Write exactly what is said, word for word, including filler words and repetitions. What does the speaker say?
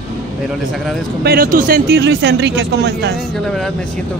Pero les agradezco mucho. Pero tu sentir, Luis Enrique, ¿cómo estás? Bien, yo la verdad me siento